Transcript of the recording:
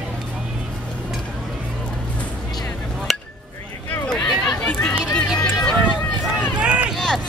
Yes.